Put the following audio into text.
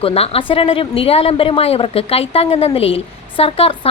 അശരണരും നിരാലംബരുമായവർക്ക് കൈത്താങ്ങെന്ന നിലയിൽ സർക്കാർ.